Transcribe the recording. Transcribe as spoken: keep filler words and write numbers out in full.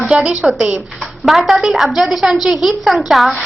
अब्जाधीश होते. भारतातील अब्जाधीशांची हीच संख्या.